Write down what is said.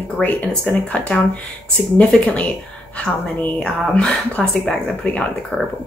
Great, and it's going to cut down significantly how many plastic bags I'm putting out at the curb.